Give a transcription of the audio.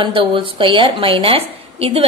The whole square minus இது.